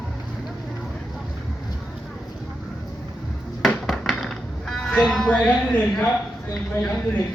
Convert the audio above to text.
เส้นไฟครั้งที่หนึ่งครับเส้นไฟครั้งที่หนึ่ง